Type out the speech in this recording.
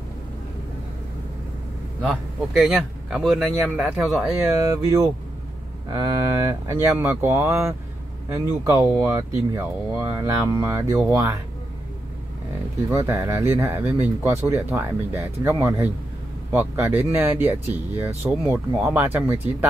Rồi, ok nhá. Cảm ơn anh em đã theo dõi video. Anh em mà có nhu cầu tìm hiểu làm điều hòa thì có thể là liên hệ với mình qua số điện thoại mình để trên góc màn hình, hoặc đến địa chỉ số 1 ngõ 319.